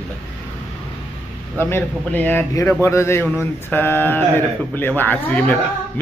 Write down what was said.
ल मेरो फुपूले यहाँ ढिँडो बनाउँदै हुनुहुन्छ। मेरो फुपूले म हाँसियो। मेरो।